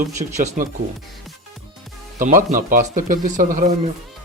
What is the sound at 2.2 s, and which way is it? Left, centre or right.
Speech, right.